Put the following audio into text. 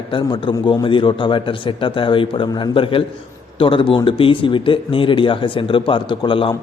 மற்றும் கோமதி ரோட்டாவேட்டர் செட்டாக தேவைப்படும் நண்பர்கள் தொடர்பு கொண்டு பேசிவிட்டு நேரடியாக சென்று பார்த்து கொள்ளலாம்.